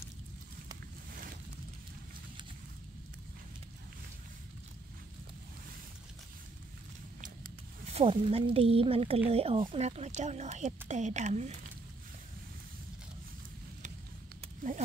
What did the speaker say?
ฝนมันดีมันก็เลยออกนักนะเจ้าเนาะ เห็ดแตดำ